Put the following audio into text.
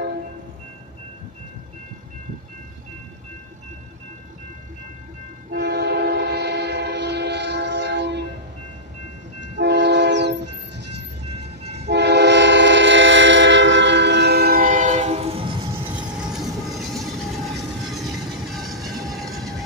(no speech)